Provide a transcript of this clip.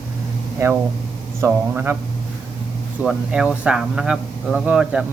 L 2นะครับ ส่วน L 3นะครับแล้วก็จะ